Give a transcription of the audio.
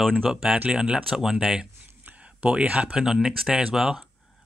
Loading got badly on the laptop one day, but it happened on the next day as well.